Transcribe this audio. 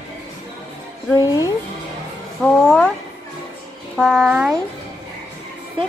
3, 4, 5, 6.